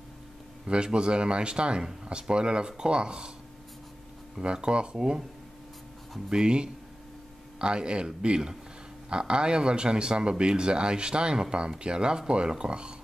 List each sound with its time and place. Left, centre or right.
0.9 s speech: right
4.4 s speech: right
6.2 s speech: centre